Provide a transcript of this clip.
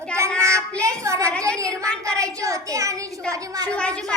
त्यांना आपले स्वराज्य निर्माण करायचे होते आणि शिवाजी शिवाजी.